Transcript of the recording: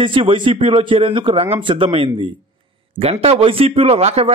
చేసి వైసీపీలో చేరేందుకు రంగం సిద్ధమైంది. గంటా వైసీపీలో రాక.